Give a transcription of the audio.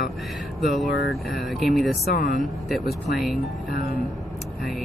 The Lord gave me this song that was playing. I